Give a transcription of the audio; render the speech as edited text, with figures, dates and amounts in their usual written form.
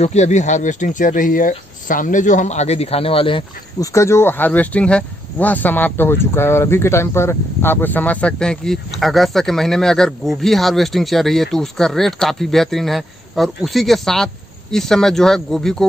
जो कि अभी हार्वेस्टिंग चल रही है। सामने जो हम आगे दिखाने वाले हैं उसका जो हार्वेस्टिंग है वह समाप्त हो चुका है। और अभी के टाइम पर आप समझ सकते हैं कि अगस्त के महीने में अगर गोभी हार्वेस्टिंग चल रही है तो उसका रेट काफ़ी बेहतरीन है। और उसी के साथ इस समय जो है गोभी को